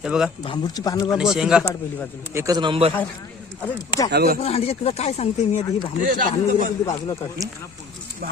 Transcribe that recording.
हे बघा. भांबूरची पानं बाबू आणि शेंगा. काढ पहिली बाजूला. एकच नंबर. अरे हा बघा. हांडीच्या तुला काय सांगते मी आधी, ही भांबूरची पानं वगैरे असेल ती बाजूला काढ.